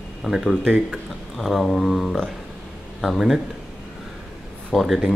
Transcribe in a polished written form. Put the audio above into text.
And it will take around a minute for getting